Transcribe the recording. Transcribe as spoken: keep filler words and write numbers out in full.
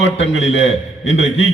மாவட்டங்களிலே இன்றைக்கு.